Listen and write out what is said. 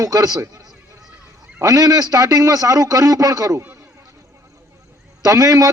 કરશે અને એને સ્ટાર્ટિંગમાં સારું કર્યું પણ ખરું. તમે મત.